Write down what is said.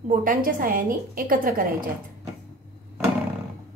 बोटांच्या साहाय्याने एकत्र करायचे आहेत.